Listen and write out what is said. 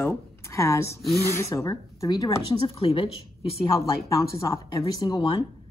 Has, let me move this over, three directions of cleavage. You see how light bounces off every single one?